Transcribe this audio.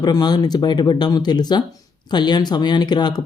ప్రమాదం నుంచి బయటపడ్డామో తెలుసా? కళ్యాణ్ సమయానికి రాక.